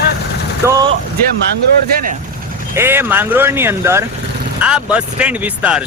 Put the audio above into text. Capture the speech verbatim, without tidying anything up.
તો જે માંગરોળ છે ને, એ માંગરોળની અંદર આ બસ સ્ટેન્ડ વિસ્તાર.